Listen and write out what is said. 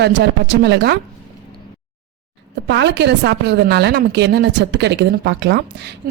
5-6 பச்சை மிளகாய். இந்த பாலக்கீரை சாப்பிட்றதுனால நமக்கு என்னென்ன சத்து கிடைக்குதுன்னு பார்க்கலாம்.